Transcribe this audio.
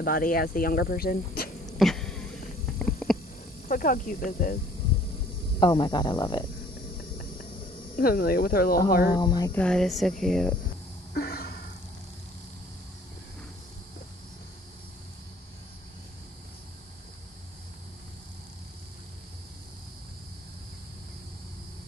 Body as the younger person. Look how cute this is. Oh my god, I love it. With her little heart. Oh my god, it's so cute.